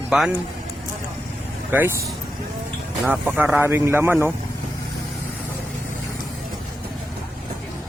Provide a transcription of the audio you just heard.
Van. Guys, napakaraming laman, no.